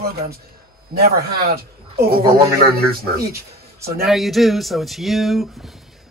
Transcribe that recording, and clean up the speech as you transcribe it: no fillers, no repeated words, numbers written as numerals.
Programs never had over 1 million listeners each. So now you do. So it's you.